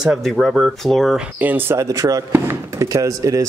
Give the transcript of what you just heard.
Have the rubber floor inside the truck because it is